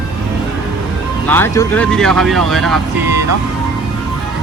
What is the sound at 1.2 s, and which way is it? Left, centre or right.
Speech, centre.